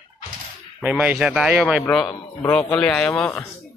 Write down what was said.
May mais na tayo, may broccoli, ayaw mo.